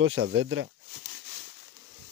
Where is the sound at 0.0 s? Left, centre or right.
Right.